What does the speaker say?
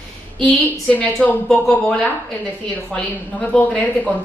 Y se me ha hecho un poco bola el decir, jolín, no me puedo creer que con